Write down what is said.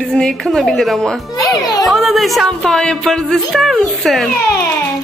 Yüzünü yıkanabilir ama. Evet. Ona da şampuan yaparız, ister misin? Evet.